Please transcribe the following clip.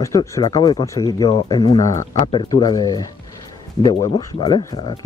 Esto se lo acabo de conseguir yo en una apertura de huevos, ¿vale? O sea, aquí.